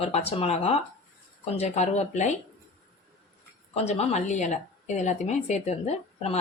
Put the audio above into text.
ஒரு பச்சை மிளகா, கொஞ்சம் கருவேப்பிலை, கொஞ்சமாக மல்லி இலை, இது எல்லாத்தையுமே சேர்த்து வந்து நம்ம.